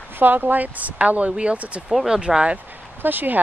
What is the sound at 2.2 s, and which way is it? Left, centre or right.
Speech, right.